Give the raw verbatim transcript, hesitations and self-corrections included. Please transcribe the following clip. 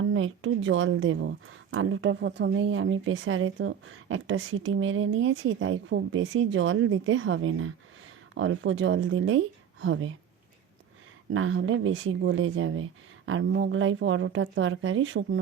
একটু জল দেব। আলুটা প্রথমেই আমি প্রেসারে তো একটা সিটি মেরে নিয়েছি, তাই খুব বেশি জল দিতে হবে না, অল্প জল দিলেই হবে, না হলে বেশি গলে যাবে। আর মোগলাই পরোটার তরকারি শুকনো।